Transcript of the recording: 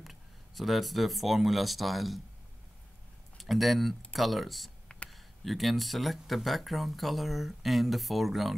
So that's the formula style. And then colors. You can select the background color and the foreground.